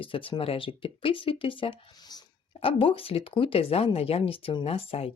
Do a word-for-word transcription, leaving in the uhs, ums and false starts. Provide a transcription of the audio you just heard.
Соцмережі підписуйтеся або слідкуйте за наявністю на сайті.